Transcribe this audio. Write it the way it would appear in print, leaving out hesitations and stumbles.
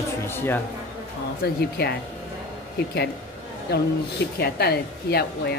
取下。哦，算翕起来，翕起来，用翕起来，等下去遐画。